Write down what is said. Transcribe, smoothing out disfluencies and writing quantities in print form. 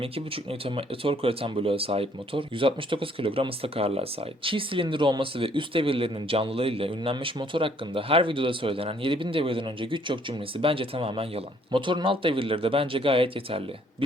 22,5 Nm tork üreten bloğa sahip motor 169 kilogram ıslak ağırlığa sahip. Çift silindir olması ve üst devirlerinin canlılığıyla ünlenmiş motor hakkında her videoda söylenen 7000 devirden önce güç yok cümlesi bence tamamen yalan. Motorun alt devirleri de bence gayet yeterli.